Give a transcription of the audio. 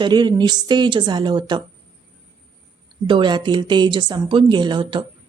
शरीर निस्तेज झालं होतं. डोळ्यातील तेज संपून गेलं होतं.